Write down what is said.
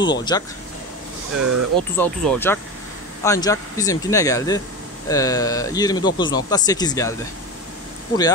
Olacak. 30'a 30 olacak. Ancak bizimki ne geldi? 29.8 geldi. Buraya.